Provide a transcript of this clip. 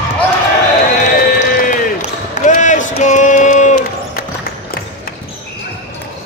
Hey, let's go!